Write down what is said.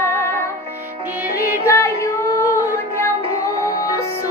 Dili gayud nga.